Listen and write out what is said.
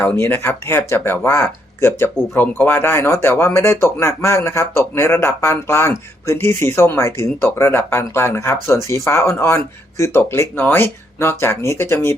วนี้นะครับแทบจะแบบว่าเกือบจะปูพรมก็ว่าได้เนาะแต่ว่าไม่ได้ตกหนักมากนะครับ ตกในระดับปานกลาง พื้นที่สีส้มหมายถึงตกระดับปานกลางนะครับ ส่วนสีฟ้าอ่อนๆ คือตกเล็กน้อย นอกจากนี้ก็จะมี